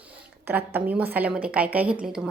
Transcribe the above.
तर आत्ता मी मसाल्यामध्ये काय काय घेतले तुम्हाला.